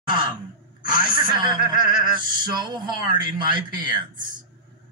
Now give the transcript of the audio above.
I come so hard in my pants.